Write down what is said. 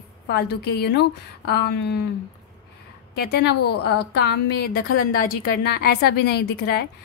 फालतू के कहते हैं ना वो काम में दखल अंदाजी करना, ऐसा भी नहीं दिख रहा है।